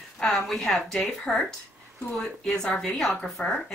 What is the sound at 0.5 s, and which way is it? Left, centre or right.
A woman's voice, centre.